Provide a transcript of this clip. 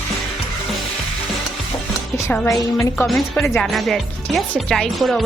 সবাই মানে কমেন্টস করে জানাবে আর কি, ঠিক আছে? ট্রাই করো।